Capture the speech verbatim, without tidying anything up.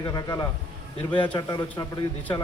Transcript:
రకాల నిర్భయ చట్టాలు వచ్చినప్పటికీ, దిశ.